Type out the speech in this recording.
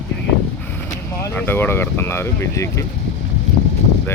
అడ్డగోడ కడుతున్నారు బ్రిడ్జికి.